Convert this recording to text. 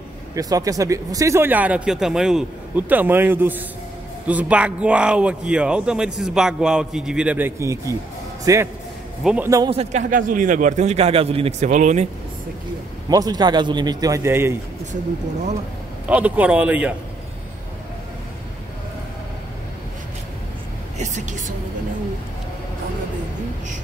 O pessoal quer saber. Vocês olharam aqui o tamanho dos bagual aqui, ó. Olha o tamanho desses bagual aqui de virabrequim aqui, certo? Vamos mostrar de carro gasolina agora. Tem um de carro gasolina que você falou, né? Esse aqui, ó. Mostra um de carro gasolina pra gente ter uma ideia aí. Esse é do Corolla. Ó o do Corolla aí, ó. Esse aqui, se não me engano, é o HB20.